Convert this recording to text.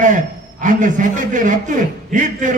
அந்த சட்டத்தை ரத்து, நீட் தேர்வு.